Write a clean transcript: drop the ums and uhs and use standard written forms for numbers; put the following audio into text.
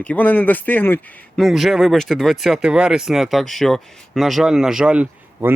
Вони не достигнуть, ну вже, вибачте, 20 вересня, так що, на жаль, на жаль, вони.